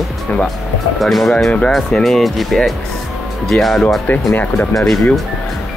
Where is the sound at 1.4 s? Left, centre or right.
Centre.